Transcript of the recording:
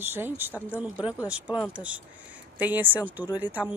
Gente, tá me dando um branco das plantas. Tem esse antúrio, ele tá